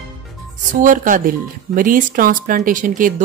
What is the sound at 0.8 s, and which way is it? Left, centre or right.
Speech, right.